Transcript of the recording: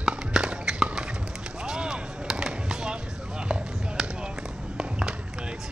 Thanks.